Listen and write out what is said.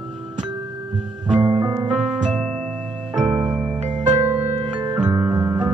(no speech)